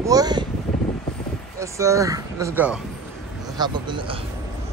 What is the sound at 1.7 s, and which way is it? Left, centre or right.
A man's voice, centre.